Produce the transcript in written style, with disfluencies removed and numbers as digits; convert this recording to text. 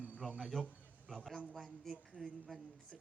รองนายกเรา รางวัลในคืนวันสุด